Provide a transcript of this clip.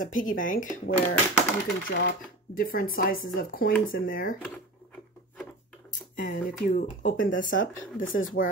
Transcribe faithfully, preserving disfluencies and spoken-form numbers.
A piggy bank where you can drop different sizes of coins in there. And if you open this up, this is where